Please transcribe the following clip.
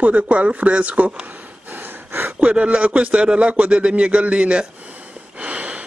Pure qua al fresco. Questa era l'acqua delle mie galline.